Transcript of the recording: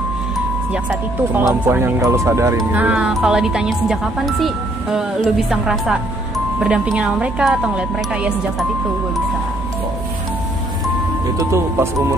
Sejak saat itu. Kemampuan yang gak lo sadarin gitu. Nah, kalau ditanya sejak kapan sih lo bisa ngerasa berdampingan sama mereka atau ngeliat mereka, ya sejak saat itu gue bisa. Wow. Itu tuh pas umur